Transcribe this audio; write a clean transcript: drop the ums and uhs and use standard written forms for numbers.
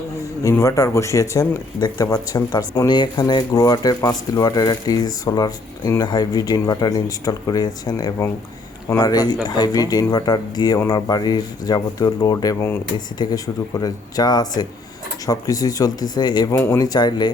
Inverter বসিয়েছেন, দেখতে পাচ্ছেন। উনি এখানে গ্রোয়াটের 5 কিলোওয়াটের একটি solar hybrid inverter install করিয়েছেন এবং ওনার এই হাইব্রিড ইনভার্টার দিয়ে ওনার বাড়ির যাবতীয় লোড এবং এসি থেকে শুরু করে যা আছে সব কিছুই চলতেছে এবং উনি চাইলে।